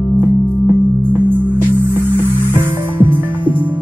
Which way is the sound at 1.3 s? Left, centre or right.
Right.